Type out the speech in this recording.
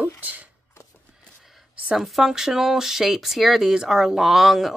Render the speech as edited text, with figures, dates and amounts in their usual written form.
Some functional shapes here. These are long